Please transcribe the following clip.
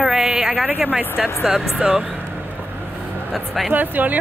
All right, I got to get my steps up, so that's fine. Plus, the only